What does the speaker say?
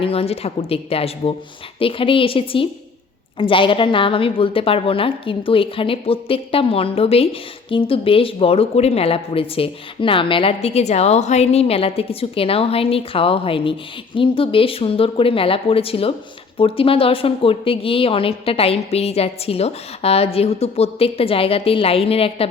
রানীগঞ্জে ঠাকুর দেখতে আসবো। তো এখানেই এসেছি। জায়গাটার নাম আমি বলতে পারবো না, কিন্তু এখানে প্রত্যেকটা মণ্ডপেই কিন্তু বেশ বড় করে মেলা পড়েছে। না, মেলার দিকে যাওয়াও হয়নি, মেলাতে কিছু কেনাও হয়নি, খাওয়াও হয়নি, কিন্তু বেশ সুন্দর করে মেলা পড়েছিল। প্রতিমা দর্শন করতে গিয়েই অনেকটা টাইম পেরিয়ে যাচ্ছিলো, যেহেতু প্রত্যেকটা জায়গাতেই লাইনের একটা।